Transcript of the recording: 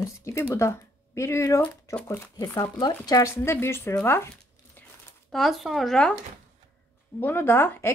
Gibi bu da 1 euro. Çok hesaplı. İçerisinde bir sürü var. Daha sonra bunu da.